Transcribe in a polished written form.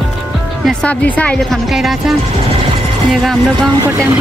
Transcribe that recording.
यहाँ सब्जी छ, अहिले थन्काइरहेछ। यो हाम्रो गाउँको टेम्पो।